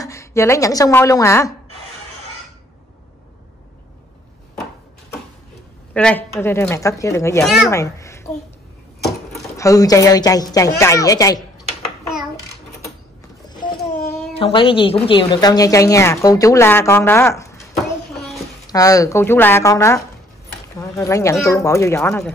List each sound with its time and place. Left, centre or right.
0.0 s speech: centre
5.9 s speech: centre
7.4 s speech: centre
7.7 s a sound: centre
9.6 s speech: centre
13.5 s a sound: centre
14.4 s speech: left
18.7 s speech: centre